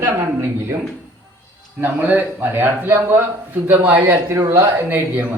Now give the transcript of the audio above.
ഉണ്ടെങ്കിലും നമ്മൾ മലയാളത്തിലാകുമ്പോൾ ശുദ്ധമായ ജലത്തിലുള്ള എന്ന് എഴുതിയാൽ മതി.